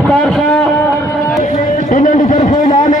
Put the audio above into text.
شاہ، انہاں دی طرفوں اعلان ہے۔